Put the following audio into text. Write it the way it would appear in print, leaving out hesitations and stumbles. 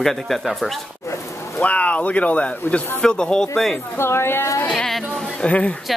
We got to take that down first. Wow, look at all that. We just filled the whole thing. Gloria and